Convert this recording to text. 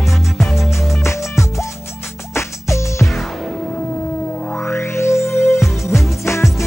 When times